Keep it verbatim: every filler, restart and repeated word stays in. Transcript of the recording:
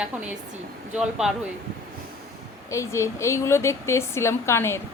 এখন এসছি জল পার হয়ে। এই যে এইগুলো দেখতে এসছিলাম কানের।